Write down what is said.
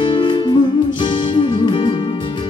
무시로.